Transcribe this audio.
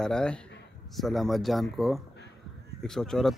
रहा है सलामत जान को 174।